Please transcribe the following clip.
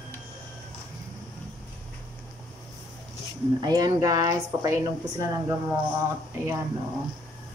Ayan guys, papainom ko sila ng gamot. Ayan oh.